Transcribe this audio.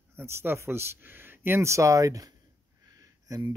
That stuff was inside, and